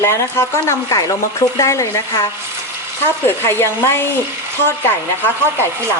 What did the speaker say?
แล้วนะคะก็นำไก่ลงมาคลุกได้เลยนะคะ ถ้าเผื่อใครยังไม่ทอดไก่นะคะ ทอดไก่ทีหลัง